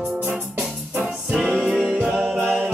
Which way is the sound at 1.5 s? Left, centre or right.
Centre.